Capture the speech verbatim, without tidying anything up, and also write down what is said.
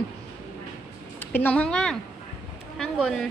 เป็นนมข้างล่าง ข้างบน